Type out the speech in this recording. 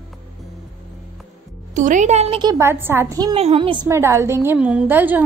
तुरई डालने के बाद साथ ही में हम इसमें डाल देंगे मूंग दाल जो।